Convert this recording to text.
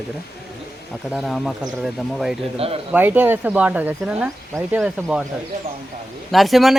దగ్గర అక్కడ రామా కలర్ వేద్దాము, వైట్ వేద్దాము. వైటే వేస్తే బాగుంటుంది కదా చిన్న, వైటే వేస్తే బాగుంటుంది. నరసింహన్న.